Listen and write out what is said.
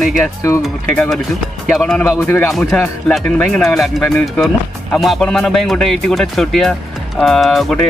ନେଇକି ଆସିଛୁ, ଠେକା କରିଛୁ କି ଆପଣମାନେ ଭାବୁଥିବେ ଗାମୁଛା ଲାଟ୍ରିନ୍ ପାଇଁ, କିନ୍ତୁ ଆମେ ଲାଟ୍ରିନ୍ ପାଇଁ ୟୁଜ୍ କରୁନୁ। ଆଉ ମୁଁ ଆପଣମାନଙ୍କ ପାଇଁ ଗୋଟେ ଏଇଠି ଗୋଟେ ଛୋଟିଆ ଗୋଟେ।